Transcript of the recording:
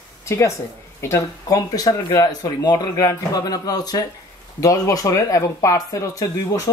ঠিক আছে? এটার কম্প্রেসারের sorry motor guarantee পাবেন আপনার হচ্ছে 10 বছরের এবং পার্টসের হচ্ছে 2 বছর।